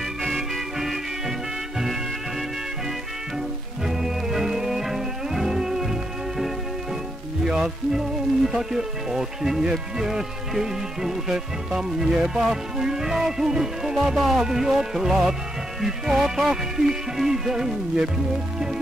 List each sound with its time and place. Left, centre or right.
0.3 s music: centre
3.8 s music: centre
7.4 s speech: centre